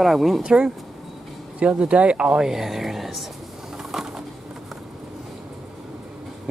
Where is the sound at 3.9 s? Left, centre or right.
Centre.